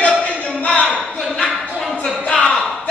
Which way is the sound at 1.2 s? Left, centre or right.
Centre.